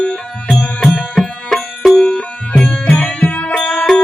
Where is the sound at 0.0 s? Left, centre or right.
Left.